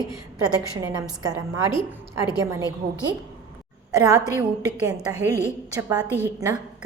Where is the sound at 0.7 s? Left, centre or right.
Centre.